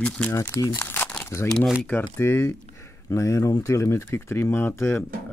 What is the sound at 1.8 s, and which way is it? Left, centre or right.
Speech, centre.